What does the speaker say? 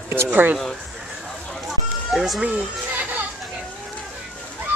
It's print. There's me.